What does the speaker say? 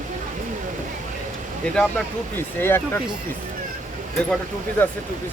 এটা আপনার two piece, এই একটা টু পিস, যে কটা টু পিস আছে টু পিস।